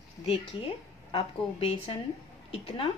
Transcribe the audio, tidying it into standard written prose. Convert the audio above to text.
देखिए, आपको बेसन इतना।